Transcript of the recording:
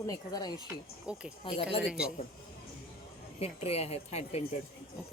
1080. हजारला देतो आपण. हे ट्रे आहेत hand painted.